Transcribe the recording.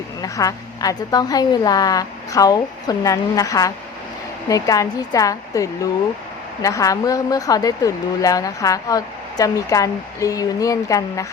นะคะ อาจจะต้องให้เวลาเขาคนนั้นนะคะ ในการที่จะตื่นรู้นะคะ เมื่อเขาได้ตื่นรู้แล้วนะคะก็จะมีการ reunion กันนะคะ